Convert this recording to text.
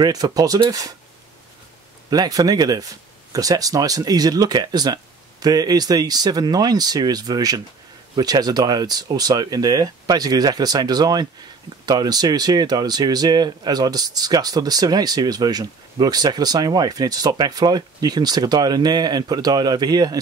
Red for positive, black for negative, because that's nice and easy to look at, isn't it? There is the 79 series version, which has the diodes also in there. Basically exactly the same design. Diode in series here, diode in series there, as I just discussed on the 78 series version. Works exactly the same way. If you need to stop backflow, you can stick a diode in there and put a diode over here.